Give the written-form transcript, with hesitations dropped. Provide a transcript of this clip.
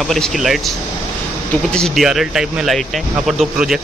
पर इसकी लाइट्स तो कुछ इस DRL type में लाइट है। यहाँ पर दो प्रोजेक्ट।